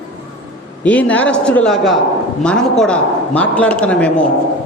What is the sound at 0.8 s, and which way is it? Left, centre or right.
A man's voice, centre.